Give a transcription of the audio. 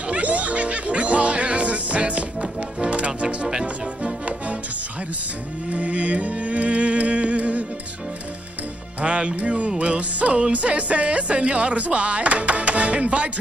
Requires a set. Sounds expensive. Just try to see it, and you will soon see, senors, why. Invite.